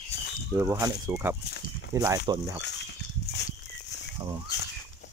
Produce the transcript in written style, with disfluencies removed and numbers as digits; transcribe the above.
หรือบ่ทันได้สุกครับ มีหลายต้นอยู่ครับ ครับผม